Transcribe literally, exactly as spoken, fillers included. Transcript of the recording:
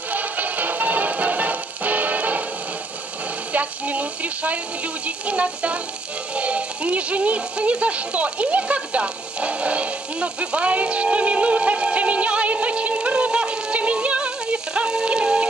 Пять минут решают люди иногда не жениться ни за что и никогда. Но бывает, что минута все меняет очень круто, все меняет раз и навсегда.